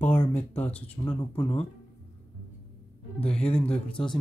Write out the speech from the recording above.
Parë me touch, çuna, nuk punon. Do e hedhim, do e kërcasim.